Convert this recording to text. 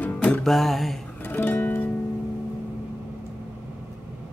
Goodbye.